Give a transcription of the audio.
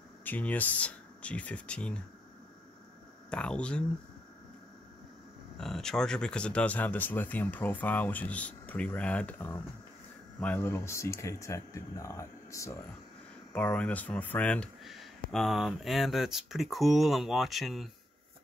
Genius G15000 charger, because it does have this lithium profile, which is pretty rad. My little CKTech did not, so borrowing this from a friend. And it's pretty cool. I'm watching.